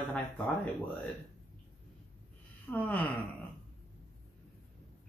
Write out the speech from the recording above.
Than I thought I would.